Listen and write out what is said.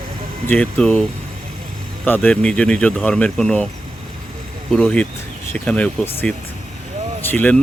যেহেতু তাদের নিজ নিজ ধর্মের কোনো পুরোহিত সেখানে উপস্থিত ছিলেন।